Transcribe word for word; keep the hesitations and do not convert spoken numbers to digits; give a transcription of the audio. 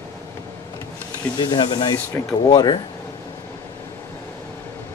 She did have a nice drink of water.